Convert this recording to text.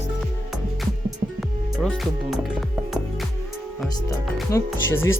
Просто бункер. Ось так. Ну, ще, звісно.